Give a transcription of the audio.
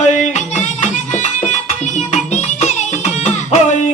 எங்கள் அழகான புளியம்பட்டி வேலையா.